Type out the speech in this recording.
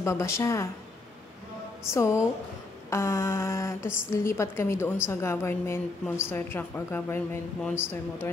Baba siya. So, tas lilipat kami doon sa government monster truck or government monster motor.